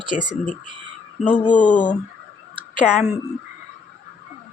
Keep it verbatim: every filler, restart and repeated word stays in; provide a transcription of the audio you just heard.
చేసింది. నువ్వు క్యామ్.